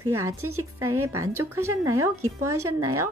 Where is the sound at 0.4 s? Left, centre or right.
Right.